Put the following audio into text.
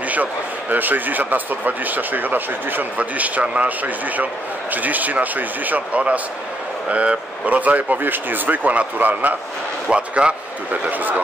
60 na 120, 60 na 60, 20 na 60, 30 na 60 oraz rodzaje powierzchni zwykła, naturalna, gładka. Tutaj też jest.